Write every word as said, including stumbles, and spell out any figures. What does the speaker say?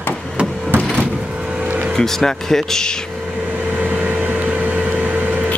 Gooseneck hitch.